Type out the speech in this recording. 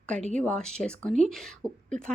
కడిగి వాష్ చేసుకొని.